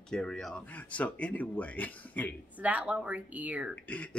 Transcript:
Carry on. So anyway. Is that why we're here?